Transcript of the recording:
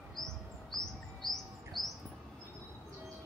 (no speech)